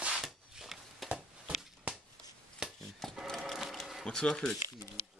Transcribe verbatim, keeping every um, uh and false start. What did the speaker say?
What's left for the T V?